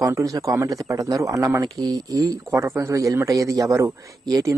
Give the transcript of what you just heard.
కంటిన్యూస్గా కామెంట్లు అయితే పెడుతున్నారు, అన్న మనకి ఈ క్వార్టర్ ఫైనల్స్లో ఎలిమినేట్ అయ్యేది ఎవరు, ఏ టీం.